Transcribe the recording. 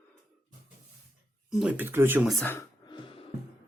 Ну і підключимося.